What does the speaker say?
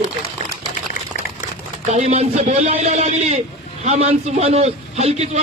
काही माणसं बोलायला लागली, हा माणूस हलकीच.